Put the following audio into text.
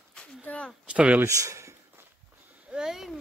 Da. Šta veliš? Velim.